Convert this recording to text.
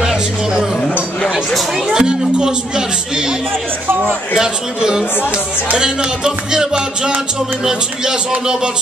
Massimo Bruno. And then, of course, we got Steve, Naturally Blue. And then don't forget about John told me to mention, you guys all know about